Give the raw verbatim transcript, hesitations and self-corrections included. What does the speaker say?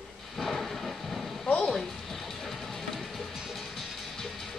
Holy.